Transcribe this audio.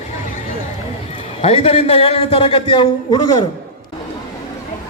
5ರಿಂದ 7ನೇ ತರಗತಿಯ ಹುಡುಗರು.